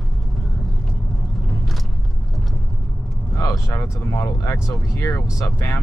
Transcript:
Oh, shout out to the Model X over here. What's up, fam?